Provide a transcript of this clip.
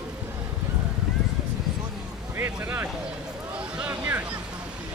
Швидше, Радь. Став м'яч.